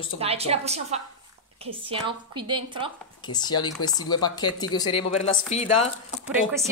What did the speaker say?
Dai, ce la possiamo fare. Che siano qui dentro? Che siano in questi due pacchetti che useremo per la sfida? Oppure in questi.